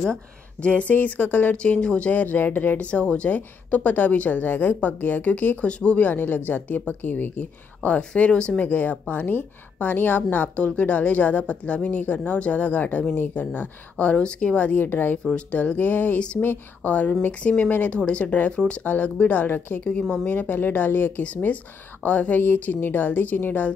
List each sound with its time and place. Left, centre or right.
0.6 s speech: left
1.6 s speech: left
5.7 s speech: left
5.9 s speech: left
8.6 s speech: left
20.3 s speech: left
21.2 s speech: left